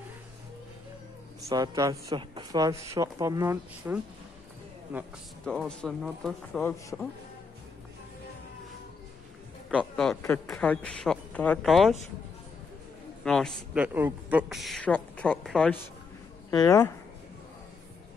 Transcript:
So there's a clothes shop I mentioned. Next door's another clothes shop. Got like a cake shop there, guys. Nice little bookshop type place here.